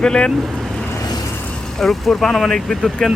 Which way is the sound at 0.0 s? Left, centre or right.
Left.